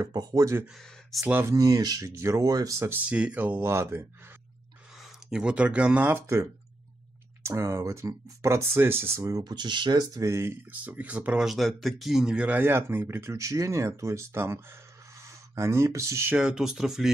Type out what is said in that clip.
В походе славнейших героев со всей Эллады. И вот аргонавты в процессе своего путешествия их сопровождают такие невероятные приключения, то есть там они посещают остров